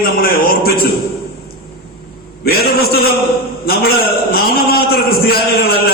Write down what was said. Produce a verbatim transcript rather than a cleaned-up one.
നമ്മളെ ഓർപ്പിച്ചു. വേദപുസ്തകം നമ്മള് നാമമാത്ര ക്രിസ്ത്യാനികളല്ല.